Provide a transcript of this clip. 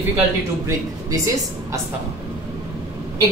Difficulty to breathe, this is asthma.